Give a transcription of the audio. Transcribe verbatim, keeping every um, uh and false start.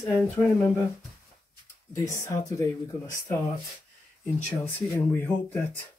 And try to remember, this Saturday we're gonna start in Chelsea, and we hope that.